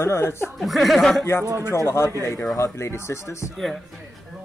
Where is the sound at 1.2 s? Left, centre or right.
Left.